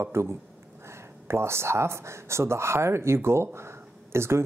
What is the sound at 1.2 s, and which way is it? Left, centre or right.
Speech, right.